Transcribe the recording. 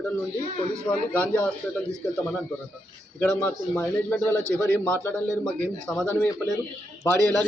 నుండి పోలీస్ వాళ్ళు గాంధీ హాస్పిటల్ తీసుకెళ్తామని అంటున్నారట. ఇక్కడ మాకు మేనేజ్మెంట్ వల్ల ఎవరు ఏం మాట్లాడలేరు, మాకు ఏం సమాధానం చెప్పలేరు. బాడీ ఎలా.